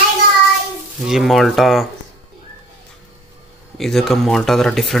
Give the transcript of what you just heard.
ये माल्टा, इधर का माल्टा ज़रा डिफरेंट।